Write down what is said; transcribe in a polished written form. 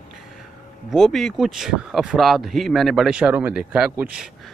वो भी कुछ अफराद ही मैंने बड़े शहरों में देखा है, कुछ।